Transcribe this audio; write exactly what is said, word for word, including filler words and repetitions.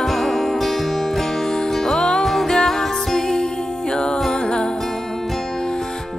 Oh, Godspeed your love.